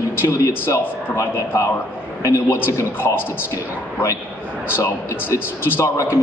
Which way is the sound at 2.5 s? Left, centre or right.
Left.